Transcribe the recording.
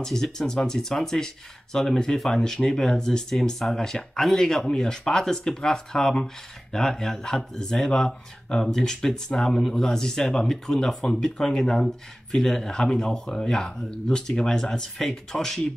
2017, 2020 soll er mit Hilfe eines Schneeballsystems zahlreiche Anleger um ihr Erspartes gebracht haben. Ja, er hat selber den Spitznamen oder sich selber Mitgründer von Bitcoin genannt. Viele haben ihn auch ja, lustigerweise als Fake Toshi